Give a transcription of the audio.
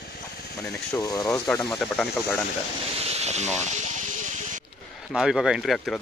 ಬನ್ನಿ, next rose garden ಮತ್ತು botanical garden ಇದೆ, ಅದನ್ನು ನೋಡೋಣ. ನಾವಿವಾಗ ಎಂಟ್ರಿ ಆಗ್ತಿರೋದು.